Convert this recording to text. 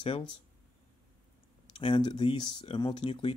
Cells, and these multinucleate.